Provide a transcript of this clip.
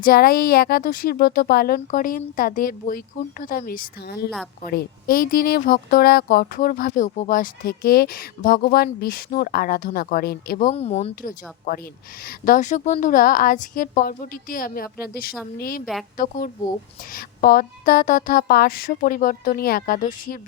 যারা এই একাদশীর ব্রত পালন করেন তাদের বৈকুণ্ঠধামে স্থান লাভ করেন। এই দিনে ভক্তরা কঠোরভাবে উপবাস থেকে ভগবান বিষ্ণুর আরাধনা করেন এবং মন্ত্র জপ করেন। দর্শক বন্ধুরা, আজকের পর্বটিতে আমি আপনাদের সামনে ব্যক্ত করব পদ্মা তথা পার্শ্ব পরিবর্তনী একাদশীর।